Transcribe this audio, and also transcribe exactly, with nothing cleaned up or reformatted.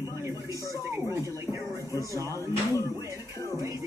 So bizarrely named.